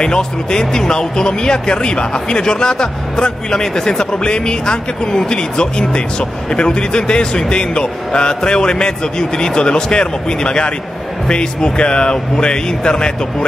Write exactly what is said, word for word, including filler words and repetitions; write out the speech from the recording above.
Ai nostri utenti un'autonomia che arriva a fine giornata tranquillamente, senza problemi, anche con un utilizzo intenso. E per utilizzo intenso intendo eh, tre ore e mezzo di utilizzo dello schermo, quindi magari Facebook eh, oppure internet oppure